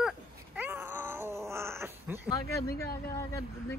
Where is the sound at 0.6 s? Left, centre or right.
Centre.